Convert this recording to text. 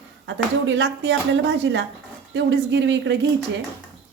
आता जेवढी लागते आपल्याला भाजीला तेवढीच गिरवी इकडे घ्यायची आहे.